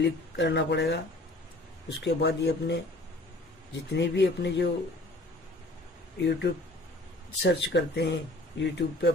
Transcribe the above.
Click करना पड़ेगा। उसके बाद ये अपने जितने भी अपने जो यूट्यूब सर्च करते हैं, यूट्यूब पे।